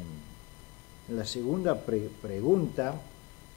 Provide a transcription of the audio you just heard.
La segunda pregunta.